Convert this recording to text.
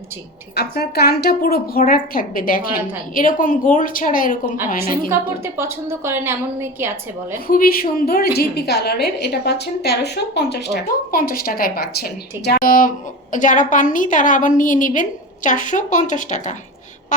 জি, ঠিক। আপনার কানটা পুরো ভরাট থাকবে, দেখেন। থাকবে। এরকম গোল্ড ছাড়া এরকম হয় না। ঝুমকা পরতে পছন্দ করেন এমন মেয়ে কি আছে বলেন? খুবই সুন্দর জিপি কালারের, এটা পাচ্ছেন 1350 টাকা, 50 টাকায় পাচ্ছেন। যারা পাননি তারা আবার নিয়ে নেবেন, 450 টাকা।